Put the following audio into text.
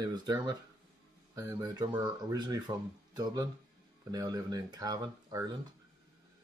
Name is Dermot. I am a drummer originally from Dublin, but now living in Cavan, Ireland.